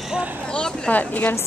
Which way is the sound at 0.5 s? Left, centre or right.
Centre.